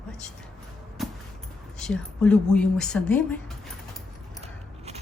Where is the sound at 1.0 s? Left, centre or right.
Centre.